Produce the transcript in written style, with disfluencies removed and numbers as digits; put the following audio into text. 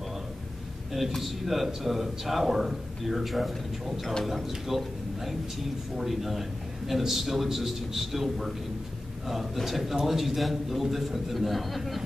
Bottom. And if you see that tower, the air traffic control tower, that was built in 1949, and it's still existing, still working. The technology then, a little different than now.